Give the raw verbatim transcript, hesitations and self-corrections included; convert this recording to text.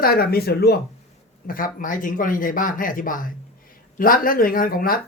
ไตยแบบมีส่วนร่วม นะครับหมายถึงกรณีใดบ้างให้อธิบาย รัฐและหน่วยงานของรัฐ